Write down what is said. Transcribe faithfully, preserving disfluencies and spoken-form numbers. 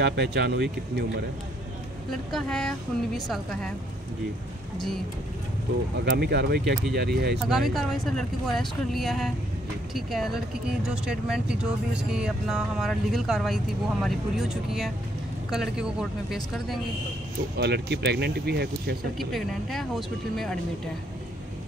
क्या पहचान हुई, कितनी उम्र है? लड़का है उन्नीस बीस साल का है। जी। जी। तो आगामी कार्रवाई क्या की जा रही है इसमें? आगामी कार्रवाई सर लड़के को अरेस्ट कर लिया है, ठीक है। लड़की की जो स्टेटमेंट थी, जो भी उसकी अपना हमारा लीगल कार्रवाई थी, वो हमारी पूरी हो चुकी है। कल लड़के को कोर्ट में पेश कर देंगे। तो लड़की प्रेग्नेंट भी है कुछ ऐसा? लड़की प्रेग्नेंट है, हॉस्पिटल में एडमिट है।